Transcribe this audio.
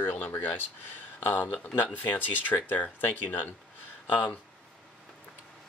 Number, guys. Nothing fancy's trick there. Thank you, Nuttin.